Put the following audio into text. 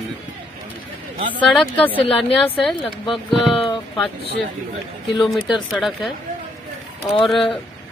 सड़क का शिलान्यास है, लगभग 5 किलोमीटर सड़क है और।